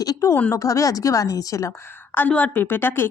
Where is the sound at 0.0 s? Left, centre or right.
Left.